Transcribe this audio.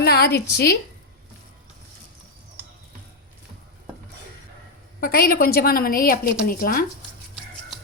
நல்லா ஆறிடுச்சு. இப்போ கையில் கொஞ்சமாக நம்ம நெய் அப்ளை பண்ணிக்கலாம்.